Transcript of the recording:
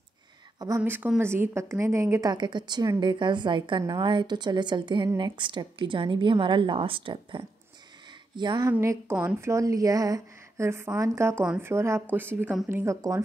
अब हम इसको मज़ीद पकने देंगे ताकि कच्चे अंडे का जायका ना आए। तो चले चलते हैं नेक्स्ट स्टेप की जानिब। ये हमारा लास्ट स्टेप है। यहाँ हमने कॉर्नफ्लोर लिया है, इरफान का कॉर्नफ्लोर है, आप किसी भी कंपनी का कॉर्न।